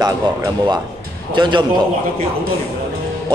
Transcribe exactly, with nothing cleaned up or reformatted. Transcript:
大個有冇話？張張唔同。畫咗幾好多年㗎啦。